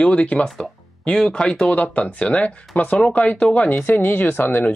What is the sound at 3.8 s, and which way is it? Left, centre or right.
Speech, left.